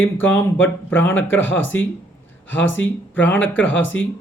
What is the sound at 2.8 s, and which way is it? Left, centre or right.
Speech, centre.